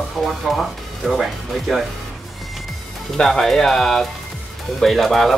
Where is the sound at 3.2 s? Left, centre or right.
Centre.